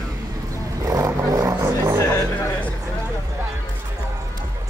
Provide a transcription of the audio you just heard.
(no speech)